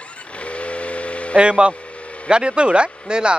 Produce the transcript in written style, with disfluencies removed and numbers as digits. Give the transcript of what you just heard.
Êm không? Ga điện tử đấy, nên là.